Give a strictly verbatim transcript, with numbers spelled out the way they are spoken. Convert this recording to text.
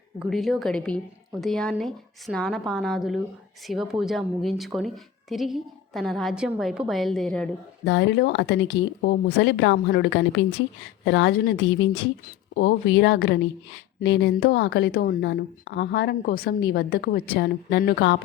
గుడిలో గడిపి ఉదయాన్నే స్నానపానాదులు, శివపూజ ముగించుకొని తిరిగి తన రాజ్యం వైపు బయలుదేరాడు. దారిలో అతనికి ఓ ముసలి బ్రాహ్మణుడు కనిపించి రాజును దీవించి, ఓ వీరాగ్రణి, నేనెంతో ఆకలితో ఉన్నాను. ఆహారం కోసం నీ వద్దకు వచ్చాను. నన్ను కాపా.